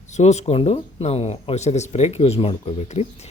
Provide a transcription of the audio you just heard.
ಸೋಸ್ಕೊಂಡು ನಾವು ಔಷಧಿ ಸ್ಪ್ರೇಗೆ ಯೂಸ್ ಮಾಡ್ಕೋಬೇಕು ರೀ.